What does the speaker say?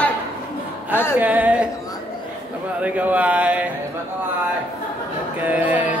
Okey. Selamat Hari Gawai. Selamat Gawai. Okey.